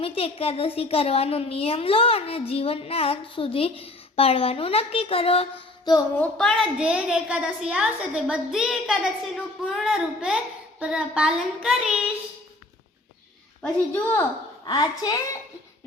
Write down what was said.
નિયમિત એકાદશી કરવાનો નિયમ લો અને જીવનના અંત સુધી પાળવાનું નક્કી કરો. તો હું પણ જે એકાદશી આવશે તે બધી એકાદશીનું પૂર્ણ રૂપે પાલન કરીશ. પછી જુઓ, આ છે.